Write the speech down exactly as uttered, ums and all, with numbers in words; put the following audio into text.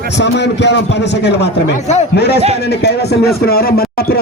సమయం కేవలం పది సెకండ్లు మాత్రమే. మూడో స్థానాన్ని కైవసం చేసుకున్నారు. మల్లాపురం.